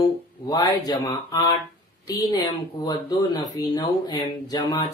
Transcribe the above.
y जमा 8 3m कुव्वत 2 Nafi 9m जमा।